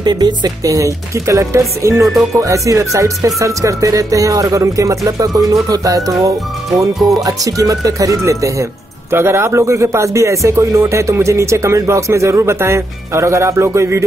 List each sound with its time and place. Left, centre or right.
0.0 s speech: right
0.7 s speech: right
7.0 s speech: centre
7.2 s speech: right
9.1 s speech: right